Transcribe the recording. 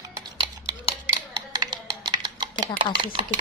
Kita kasih sedikit.